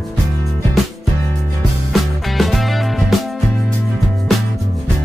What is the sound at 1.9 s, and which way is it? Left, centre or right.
Music, centre.